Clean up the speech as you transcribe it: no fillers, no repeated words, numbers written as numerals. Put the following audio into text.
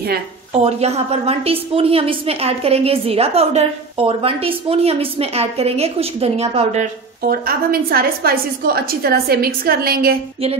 हैं। और यहाँ पर 1 टीस्पून ही हम इसमें ऐड करेंगे जीरा पाउडर और 1 टीस्पून ही हम इसमें ऐड करेंगे खुश्क धनिया पाउडर। और अब हम इन सारे स्पाइसेस को अच्छी तरह से मिक्स कर लेंगे। ये।